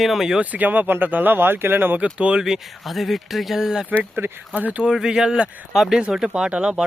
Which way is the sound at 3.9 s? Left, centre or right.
Right.